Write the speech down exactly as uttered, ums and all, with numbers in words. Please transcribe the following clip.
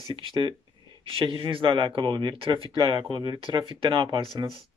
İşte şehrinizle alakalı olabilir, trafikle alakalı olabilir. Trafikte ne yaparsınız?